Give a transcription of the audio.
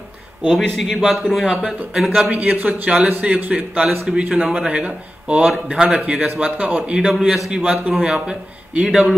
OBC की बात करूं यहाँ पे तो इनका भी 140 से 141 के बीच में नंबर रहेगा और ध्यान रखिएगा इस बात का। और ईडब्ल्यूएस की बात करूं यहाँ पे,